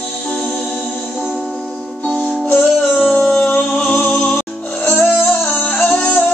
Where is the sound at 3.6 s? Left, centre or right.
Centre.